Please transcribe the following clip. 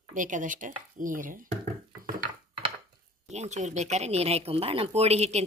ಬೇಕಾದಷ್ಟು ನೀರು. ಒಂಚೂರು ಬೇಕಾದ್ರೆ ನೀರು ಹಾಕೊಂಬ. ನಮ್ಮ ಪೋಡಿ ಹಿಟ್ಟಿನ.